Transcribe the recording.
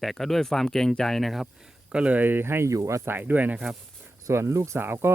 แต่ก็ด้วยความเกรงใจนะครับ ก็เลยให้อยู่อาศัยด้วยนะครับ ส่วนลูกสาวก็